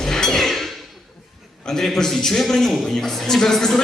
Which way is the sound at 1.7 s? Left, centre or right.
Centre.